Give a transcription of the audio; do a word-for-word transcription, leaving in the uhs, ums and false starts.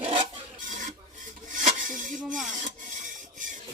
সবজি মামা।